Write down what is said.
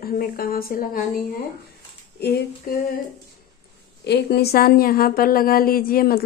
हमें कहाँ से लगानी है, एक निशान यहाँ पर लगा लीजिए, मतलब।